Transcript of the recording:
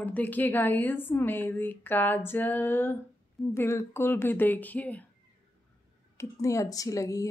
और देखिए गाइस, मेरी काजल बिल्कुल भी देखिए कितनी अच्छी लगी है।